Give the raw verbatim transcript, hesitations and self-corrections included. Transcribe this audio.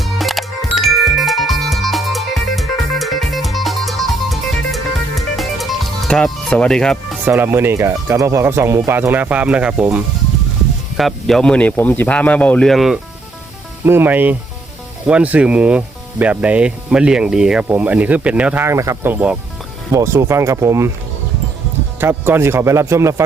ครับ สวัสดีครับสำหรับมื้อนี้ก็กลับมาพอกับสองหมูปลาทงนาฟาร์มนะครับผม ครับเดี๋ยวมื้อนี้ผมสิพามาเว้าเรื่อง มือใหม่ ควรซื้อหมูแบบใดมาเลี้ยงดีครับผม อันนี้คือเป็นแนวทางนะครับต้องบอก บอกสู่ฟังครับผม ครับก่อนสิเข้าไปรับชมรับฟัง